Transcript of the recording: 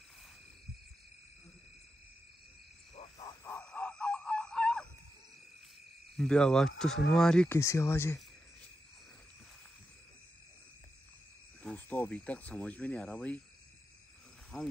बे आवाज तो सुनो, आ रही है, कैसी आवाज है। दोस्तों अभी तक समझ में नहीं आ रहा भाई। हम।